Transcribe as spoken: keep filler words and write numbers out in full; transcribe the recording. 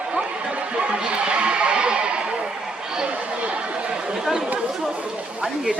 아니.